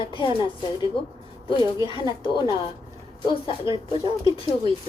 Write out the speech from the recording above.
태어났어요. 그리고 또 여기 하나 또 나와. 또 싹을 뽀족이 틔우고 있어.